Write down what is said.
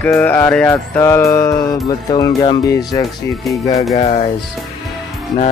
Ke area tol Betung Jambi seksi 3 guys. Nah,